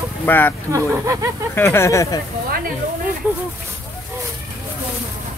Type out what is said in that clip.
បាទក្មួយ។ អ្នកលក់ណា។